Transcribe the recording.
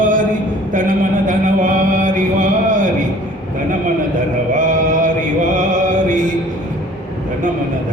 तन मन धन वारी वारी, तन मन धन वारी वारी, तन मन.